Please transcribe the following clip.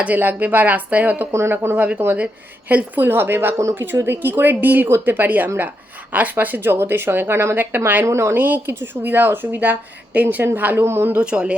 কাজে লাগবে, বা রাস্তায় হয়তো কোনো না কোনোভাবে তোমাদের হেল্পফুল হবে, বা কোনো কিছুতে কী করে ডিল করতে পারি আমরা আশপাশের জগতের সঙ্গে। কারণ আমাদের একটা মায়ের মনে অনেক কিছু সুবিধা অসুবিধা, টেনশন, ভালো মন্দ চলে।